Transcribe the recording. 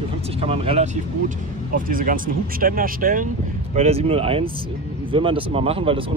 450 kann man relativ gut auf diese ganzen Hubständer stellen. Bei der 701 will man das immer machen, weil das